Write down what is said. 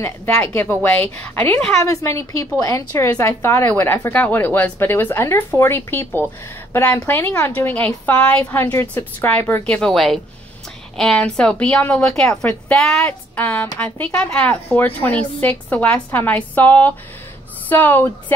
That giveaway. I didn't have as many people enter as I thought I would. I forgot what it was, but it was under 40 people. But I'm planning on doing a 500 subscriber giveaway. And so be on the lookout for that. I think I'm at 426 the last time I saw. So